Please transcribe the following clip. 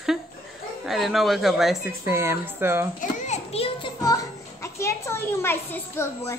I did not wake up by 6 a.m. So isn't it beautiful? I can't tell you my sister's was.